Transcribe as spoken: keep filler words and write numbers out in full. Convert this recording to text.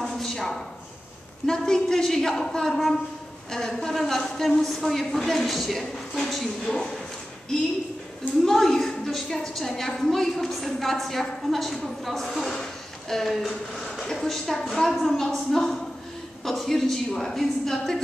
Ciała. Na tej tezie ja oparłam parę lat temu swoje podejście w coachingu i w moich doświadczeniach, w moich obserwacjach ona się po prostu jakoś tak bardzo mocno potwierdziła, więc dlatego